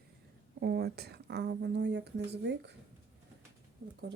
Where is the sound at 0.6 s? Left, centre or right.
Right.